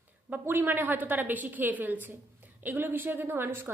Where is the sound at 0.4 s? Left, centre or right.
Right.